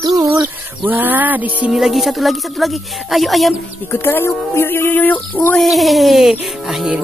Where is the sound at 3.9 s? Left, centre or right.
Left.